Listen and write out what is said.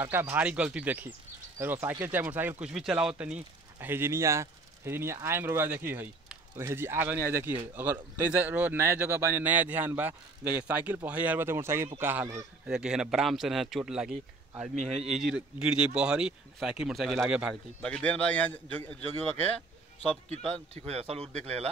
बड़का भारी गलती देखी रो साइकिल चाहे मोटरसाइकिल कुछ भी चलाओ तनी हेजनिया हेजनिया आएम रोड़ा देखी है हेजी आ गनी देखी है। अगर तैसे रो नया जगह बानी नया ध्यान बा देखिए साइकिल पर है बा तो मोटरसाइकिल पर का हाल हो। देखिए है ना ब्राम से ना चोट लागी आदमी है एजी गिर जाई बहरी साइकिल मोटरसाइकिल आगे भाग जाई। बाकी देन बा यहाँ जोगी बाबा के सब कृपा ठीक हो जाए, सब लोग देख लेला।